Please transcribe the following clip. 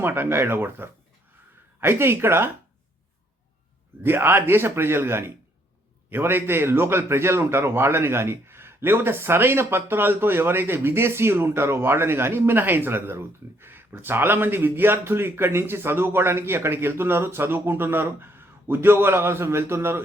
నిర్మోహమాటంగా ఎళ్ళగొడతారు. అయితే ఇక్కడ ఆ దేశ ప్రజలు కానీ, ఎవరైతే లోకల్ ప్రజలు ఉంటారో వాళ్ళని కానీ, లేకపోతే సరైన పత్రాలతో ఎవరైతే విదేశీయులు ఉంటారో వాళ్ళని కానీ మినహాయించడం జరుగుతుంది. ఇప్పుడు చాలామంది విద్యార్థులు ఇక్కడి నుంచి చదువుకోవడానికి అక్కడికి వెళ్తున్నారు, చదువుకుంటున్నారు, ఉద్యోగాల కోసం వెళ్తున్నారు.